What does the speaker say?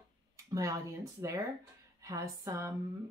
My audience there has some